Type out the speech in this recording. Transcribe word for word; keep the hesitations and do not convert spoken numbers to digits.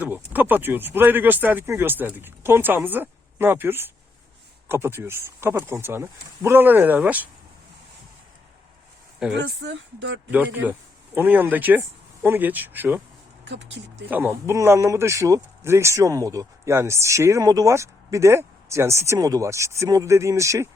Bu. Kapatıyoruz. Burayı da gösterdik mi? Gösterdik. Kontağımızı ne yapıyoruz? Kapatıyoruz. Kapat kontağını. Buralar neler var? Evet. Burası dörtlü. Dörtlü. Onun yanındaki, onu geç şu. Kapı kilitleri. Tamam. Bunun anlamı da şu. Direksiyon modu. Yani şehir modu var. Bir de yani city modu var. City modu dediğimiz şey.